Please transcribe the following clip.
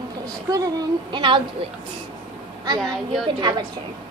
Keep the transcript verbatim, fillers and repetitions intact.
Put it in and I'll do it. And then you can Yeah, you'll do it. have a turn.